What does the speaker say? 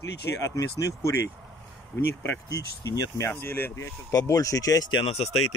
Отличие от мясных курей, в них практически нет мяса. По большей части она состоит